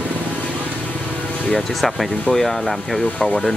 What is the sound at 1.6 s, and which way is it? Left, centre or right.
Speech, centre.